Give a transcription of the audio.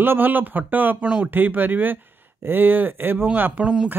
ଭଲ ଭଲ ଫଟୋ ଆପଣ ଉଠେଇ ପାରିବେ। ଏବଂ ଆପଣ ମୁଁ।